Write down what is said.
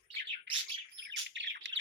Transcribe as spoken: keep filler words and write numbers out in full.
(no speech)